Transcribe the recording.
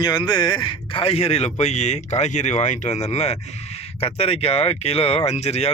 இங்கே வந்து காய்கறியில் போய் காய்கறி வாங்கிட்டு வந்தேன்ல, கத்தரிக்காய் கிலோ 5 ரியால்.